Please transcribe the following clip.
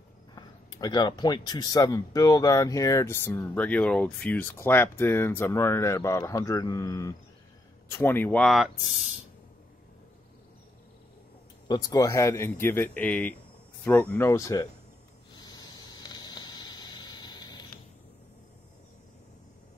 I got a 0.27 build on here, just some regular old fused Claptons. I'm running at about 120 watts. Let's go ahead and give it a throat and nose hit.